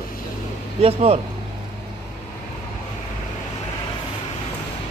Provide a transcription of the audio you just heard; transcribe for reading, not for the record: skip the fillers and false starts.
PS4.